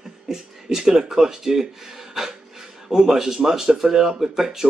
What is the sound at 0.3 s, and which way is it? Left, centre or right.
Speech, centre.